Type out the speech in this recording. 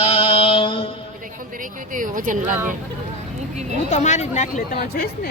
ખંભે રાખ્યું હોય તો વજન લાગે. હું તો મારી જ નાખ લે, તમારે જોઈશ ને.